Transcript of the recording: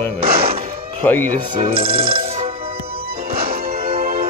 Cletuses.